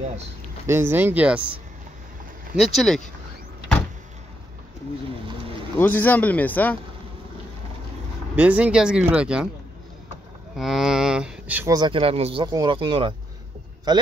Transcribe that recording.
Gaz. Benzin, gaz. Nechilik? O'zim ham bilmayman. O'zingiz ham bilmaysiz, ha? Benzin gazga yurar ekan. Ha, ishqiboz akalarimiz bo'lsa qo'ng'iroq qilaveradi.